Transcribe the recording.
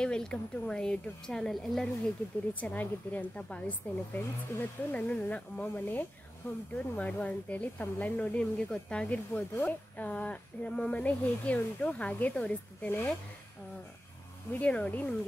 Welcome to my YouTube channel. ಎಲ್ಲರೂ ಹೇಗಿದ್ದೀರಿ? ಚೆನ್ನಾಗಿದ್ದೀರಿ ಅಂತ ಭಾವಿಸ್ತೇನೆ ಫ್ರೆಂಡ್ಸ್. ಇವತ್ತು ನಾನು ನನ್ನ ಅಮ್ಮ ಮನೆ ಹೋಮ್ ಟೂರ್ ಮಾಡುವ ಅಂತೇಳಿ ತಮ್ಲೈನ್ ನೋಡಿ ನಿಮಗೆ ಗೊತ್ತಾಗಿರ್ಬೋದು. ನಮ್ಮ ಮನೆ ಹೇಗೆ ಉಂಟು ಹಾಗೆ ತೋರಿಸ್ತಿದ್ದೇನೆ. ವಿಡಿಯೋ ನೋಡಿ ನಿಮಗೆ.